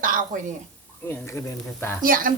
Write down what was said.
ตาข่อยนี่ เนี่ยกระเด็นใส่ตา เนี่ยน้ำ